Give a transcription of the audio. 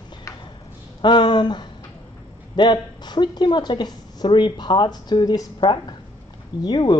There are pretty much, I guess, three parts to this plaque. You will